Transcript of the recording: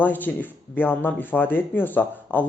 için bir anlam ifade etmiyorsa.